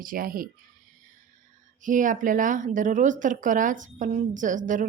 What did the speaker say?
आहे. हे आपल्याला दररोज तर कराच, पण दररोज.